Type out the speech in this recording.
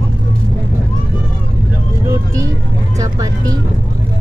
Roti, chapati.